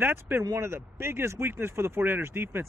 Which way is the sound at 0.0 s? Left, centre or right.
Right.